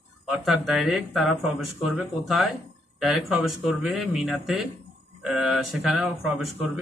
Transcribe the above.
অর্থাৎ ডাইরেক্ট তারা প্রবেশ করবে কোথায়? ডাইরেক্ট প্রবেশ করবে মিনাতে, সেখানেও প্রবেশ করবে।